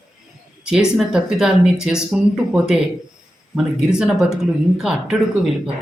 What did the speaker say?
చేసిన తప్పిదాలని చేసుకుంటూ పోతే మన గిరిజన బతుకులు ఇంకా అట్టడుగు వెళ్ళిపోతాయి.